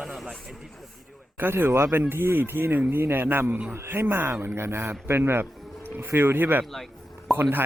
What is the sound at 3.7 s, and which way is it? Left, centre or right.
Speech, right.